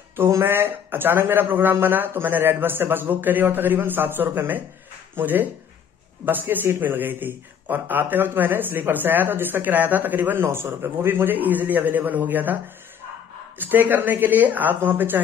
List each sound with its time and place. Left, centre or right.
0.1 s speech: right
13.6 s speech: right